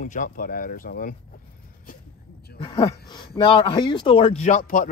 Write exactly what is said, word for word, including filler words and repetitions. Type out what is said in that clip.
Jump putt at it or something. Now, I used the word jump putt.